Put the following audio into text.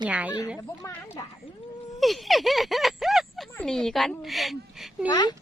หยายอีกแล้ว แล้วบ่มานด่า หนีก่อนหนี